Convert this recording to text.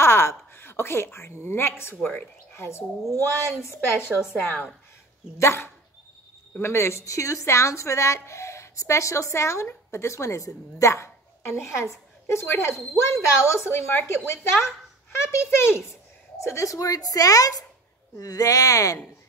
Okay, our next word has one special sound, the. Remember, there's two sounds for that special sound, but this one is the. And this word has one vowel, so we mark it with the happy face. So this word says, then.